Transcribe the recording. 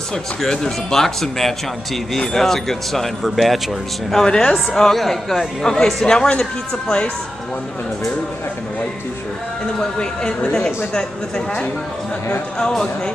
This looks good. There's a boxing match on TV. That's a good sign for bachelors. You know? Oh, it is? Oh, okay, Yeah. good. Okay, so now we're in the pizza place. The one in the very back in the white T-shirt. And then wait, and with the hat? And the hat. Oh, okay.